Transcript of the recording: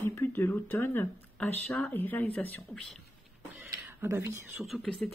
Début de l'automne, achat et réalisation. Oui. Ah bah oui, surtout que c'était